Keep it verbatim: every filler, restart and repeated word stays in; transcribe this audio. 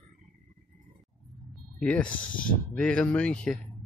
Yes, weer een muntje.